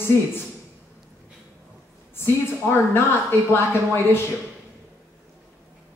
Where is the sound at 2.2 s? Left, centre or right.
Left.